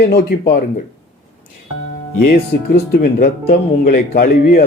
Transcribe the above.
நோக்கி பாருங்கள். இயேசு கிறிஸ்துவின் ரத்தம் உங்களை கழுவி.